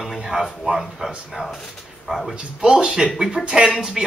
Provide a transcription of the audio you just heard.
Only have one personality, right? Which is bullshit. We pretend to be